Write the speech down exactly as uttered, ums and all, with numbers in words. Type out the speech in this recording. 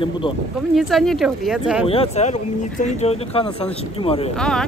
템부도. 그럼 니 짜니 저 야 자. 야 자, 그럼 니 짜니 저 카나 사는 쉽지 말이야. 아.